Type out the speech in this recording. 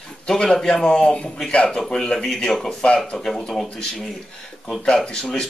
Dove l'abbiamo pubblicato quel video che ho fatto, che ha avuto moltissimi contatti sulle